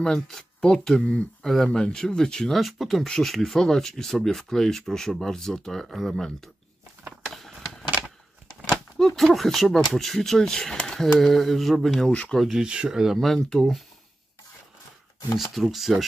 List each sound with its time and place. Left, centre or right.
0.0 s speech: centre
2.5 s speech: centre
7.2 s a sound: centre
8.9 s speech: centre
12.1 s speech: left
12.5 s speech: centre
13.2 s speech: centre
15.3 s speech: centre